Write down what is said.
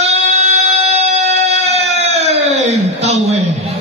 Tau e.